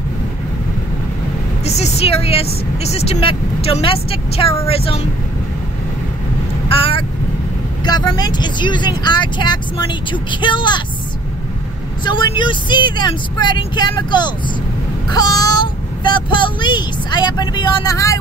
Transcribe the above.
This is serious. This is domestic terrorism. Our government is using our tax money to kill us. So when you see them spreading chemicals, call the police. I happen to be on the highway.